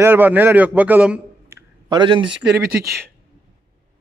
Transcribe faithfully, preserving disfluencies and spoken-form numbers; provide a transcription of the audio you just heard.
Neler var neler yok bakalım. Aracın diskleri bitik.